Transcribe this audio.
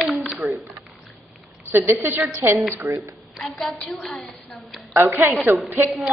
Tens group. So this is your tens group. I've got two highest numbers. Okay, so pick one.